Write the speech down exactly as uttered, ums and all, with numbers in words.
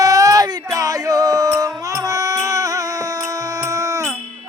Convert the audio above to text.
விட்டாயோ மாமா.